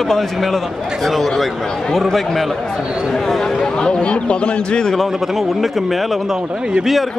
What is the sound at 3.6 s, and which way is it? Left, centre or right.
A man's voice, centre.